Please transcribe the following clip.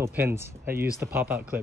Pins I use the pop-out clip.